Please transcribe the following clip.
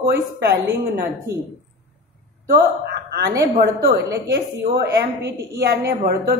કોઈ સ્પેલિંગ નથી. તો આને ભળતો, એટલે કે COMPTERને ભળતો.